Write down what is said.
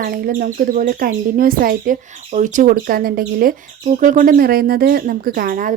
ആണെങ്കിലും നമുക്കിതുപോലെ കണ്ടിന്യൂസ് ആയിട്ട് ഒഴിച്ചു കൊടുക്കുകയെന്നുണ്ടെങ്കിൽ പൂക്കൾ കൊണ്ട് നിറയുന്നത് നമുക്ക് കാണാം.